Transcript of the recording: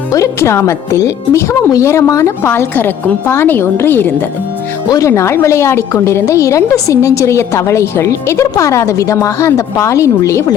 ஒரு கிராமத்தில் மிகவும் உயரமான பால் கறக்கும் பானை ஒன்று இருந்தது. ஒரு நாள் விளையாடிக் கொண்டிருந்த இரண்டு சின்னஞ்சிறிய தவளைகள் எதிர்பாராத விதமாக அந்த பாலின் உள்ளே.